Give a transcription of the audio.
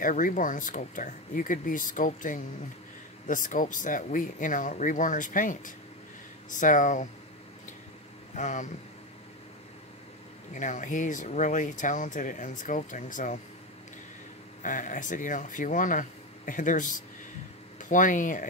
a reborn sculptor. You could be sculpting the sculpts that we, you know, reborners paint. So, you know, he's really talented in sculpting. So I said, you know, if you want to, there's plenty.